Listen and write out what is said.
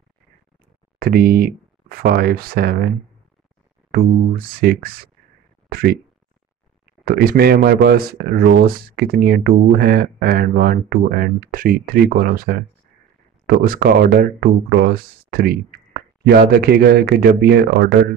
3 5 7 2 6 3। तो इसमें हमारे पास रोज़ कितनी है, 2 है and 1 2 and 3, 3 columns है, तो उसका ऑर्डर 2 × 3। याद रखिएगा कि जब भी ये ऑर्डर।